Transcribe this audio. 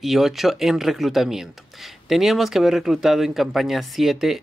y 8 en reclutamiento. Teníamos que haber reclutado en campaña 7.